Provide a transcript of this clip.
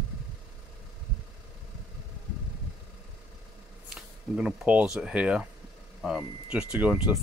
I'm going to pause it here just to go into the